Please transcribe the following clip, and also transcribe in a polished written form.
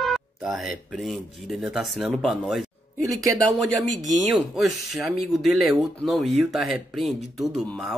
Tá repreendido, ainda tá assinando pra nós. Ele quer dar uma de amiguinho. Oxe, amigo dele é outro, não eu. Tá repreendido todo mal.